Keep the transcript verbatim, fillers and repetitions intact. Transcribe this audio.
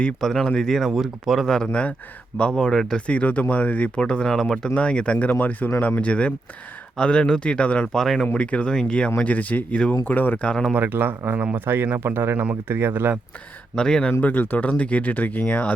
பதினாலாம் தேதியே நான் ஊருக்கு போகிறதா இருந்தேன். பாபாவோட ட்ரெஸ்ஸு இருபத்தொம்பதாம் தேதி போட்டதுனால மட்டும்தான் இங்கே தங்குற மாதிரி சூழ்நிலை அமைஞ்சது. அதில் நூற்றி எட்டாவது நாள் பாராயணம் முடிக்கிறதும் இங்கேயே அமைஞ்சிருச்சு. இதுவும் கூட ஒரு காரணமாக இருக்கலாம். ஆனால் நம்ம சாய் என்ன பண்ணுறாரு நமக்கு தெரியாதுல்ல. நிறைய நண்பர்கள் தொடர்ந்து கேட்டுட்ருக்கீங்க.